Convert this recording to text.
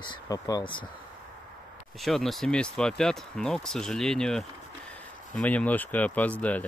Попался. Еще одно семейство опят, но, к сожалению, мы немножко опоздали.